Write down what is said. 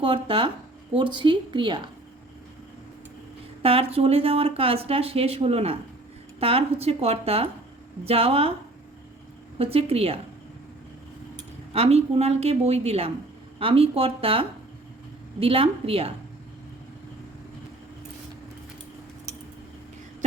কর্তা, করছি ক্রিয়া। তার চলে যাওয়ার কাজটা শেষ হলো না। তার হচ্ছে কর্তা, যাওয়া হচ্ছে ক্রিয়া। আমি কুণালকে বই দিলাম। আমি কর্তা, দিলাম ক্রিয়া।